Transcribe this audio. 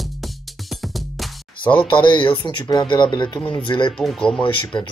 Salutare, eu sunt Ciprian de la biletul-zilei.com și pentru